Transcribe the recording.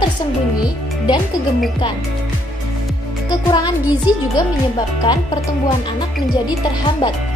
Tersembunyi dan kegemukan. Kekurangan gizi juga menyebabkan pertumbuhan anak menjadi terhambat.